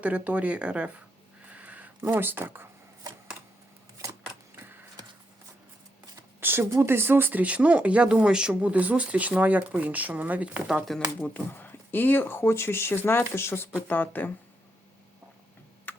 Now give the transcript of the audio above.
Території РФ. Ну, ось так. Чи буде зустріч? Ну, я думаю, що буде зустріч, ну а як по-іншому, навіть питати не буду. І хочу ще, знаєте, що спитати?